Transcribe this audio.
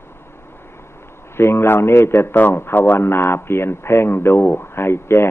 สิ่งเหล่านี้จะต้องภาวนาเพียรเพ่งดูให้แจ้ง